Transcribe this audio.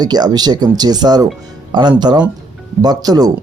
అభిషేకం చేశారు. అనంతరం భక్తులు.